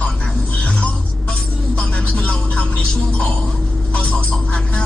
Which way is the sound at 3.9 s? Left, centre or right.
Left.